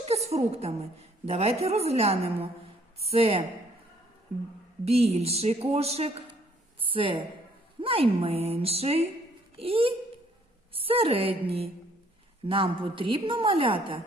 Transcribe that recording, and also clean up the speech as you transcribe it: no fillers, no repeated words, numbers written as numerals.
З фруктами. Давайте розглянемо. Це більший кошик, це найменший і середній. Нам потрібно, малята,